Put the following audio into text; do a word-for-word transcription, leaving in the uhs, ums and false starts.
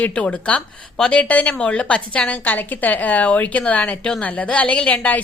ഇട്ട് കൊടുക്കാം. പൊതയിട്ടതിന്റെ മുകളിൽ പച്ചച്ചാണകം കലക്കി ഒഴിക്കുന്നതാണ് ഏറ്റവും നല്ലത്. അല്ലെങ്കിൽ രണ്ടാഴ്ച.